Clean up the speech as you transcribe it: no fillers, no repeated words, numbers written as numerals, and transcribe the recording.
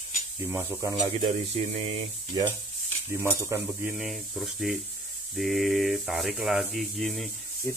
Dimasukkan lagi dari sini ya, dimasukkan begini, terus ditarik lagi gini.